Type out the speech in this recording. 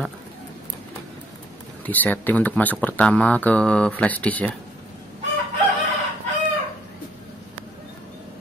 Di setting untuk masuk pertama ke flash disk ya.